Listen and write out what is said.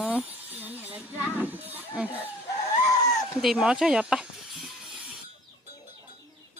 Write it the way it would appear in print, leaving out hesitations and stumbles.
Đi mó cho giờ bay.